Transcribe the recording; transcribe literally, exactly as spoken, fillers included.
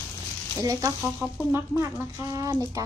ยายเล็กก็ขอขอบคุณมากๆนะคะ ในการ